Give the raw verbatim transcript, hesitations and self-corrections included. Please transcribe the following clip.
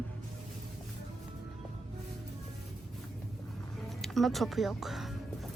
Ama topu yok.